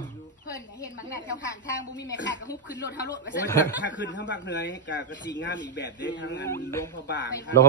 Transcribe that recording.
เพิ่นน่ะเห็นหมากนัดแถวข้างทาง บ่มีแม่ค้าก็ฮุบขึ้นรถเฮาโลดว่าซั่น โอ้ย ถ้าขึ้นทางภาคเหนือก็สิงามอีกแบบเด้ ทางอันหลวงพระบาง หลวง